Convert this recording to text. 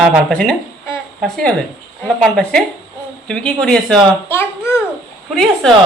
ভাল পাইছে নে? পাইছে হ'লে অলপমান পাইছে। তুমি কি কৰি আছ? ফুৰি আছ?